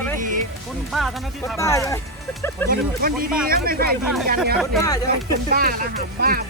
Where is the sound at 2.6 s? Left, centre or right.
Right.